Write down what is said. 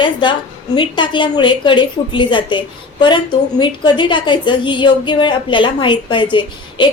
बऱ्याचदा मीठ टाकल्यामुळे कढी फुटली जाते, परंतु मीठ कधी टाकायचं ही योग्य वेळ आपल्याला माहीत पाहिजे. एक.